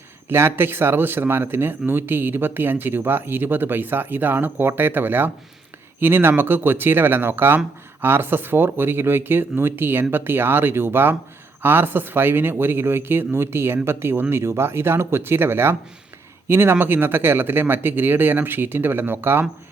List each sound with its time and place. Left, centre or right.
0.3 s speech: right